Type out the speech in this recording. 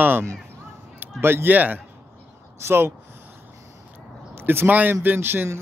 But yeah, so it's my invention.